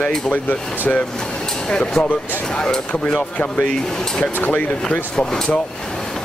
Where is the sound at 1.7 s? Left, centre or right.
Centre.